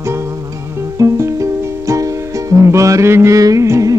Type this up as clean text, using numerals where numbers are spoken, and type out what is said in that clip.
Baringin.